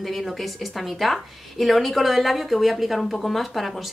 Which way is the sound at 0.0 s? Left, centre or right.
Centre.